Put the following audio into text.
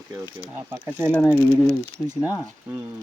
Okay. ఆ పక్క చేలో వీడియో చూసినా.